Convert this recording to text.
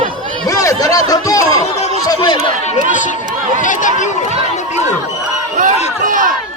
Ви заради того, що ви. Ну хай там б'ють, хай не б'ють.